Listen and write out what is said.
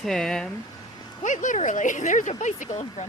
Tim. Quite literally, there's a bicycle in front.